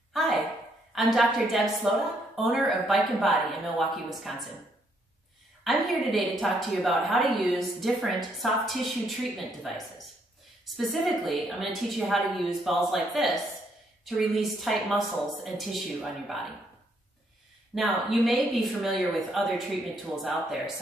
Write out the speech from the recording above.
Hi, I'm Dr. Deb Slota, owner of Bike and Body in Milwaukee, Wisconsin. I'm here today to talk to you about how to use different soft tissue treatment devices. Specifically, I'm going to teach you how to use balls like this to release tight muscles and tissue on your body. Now, you may be familiar with other treatment tools out there,